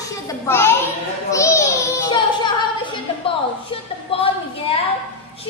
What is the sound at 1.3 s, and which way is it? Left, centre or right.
Child singing, centre.